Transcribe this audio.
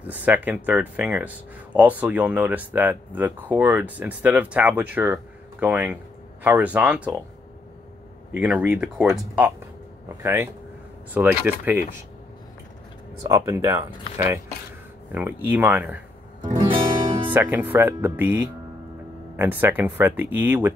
The second, third fingers. Also, you'll notice that the chords, instead of tablature going horizontal, you're going to read the chords up, okay? So like this page, it's up and down, okay? And with E minor, second fret the B, and second fret the E with